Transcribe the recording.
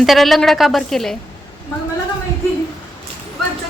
त्याला लंगडा का बर केलंय? मग मला का माहिती? वरचं.